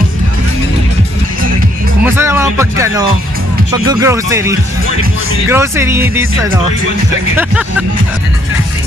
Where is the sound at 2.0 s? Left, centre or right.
Centre.